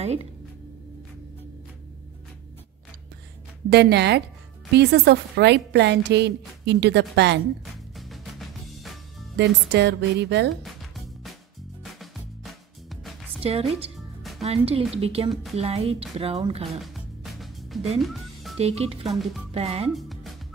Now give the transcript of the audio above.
Then add pieces of ripe plantain into the pan. Then stir very well. Stir it until it becomes light brown color. Then take it from the pan.